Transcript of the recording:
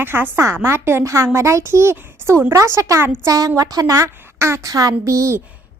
นะคะ สามารถเดินทางมาได้ที่ศูนย์ราชการแจ้งวัฒนะอาคาร B